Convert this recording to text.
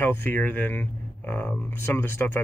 Healthier than some of the stuff I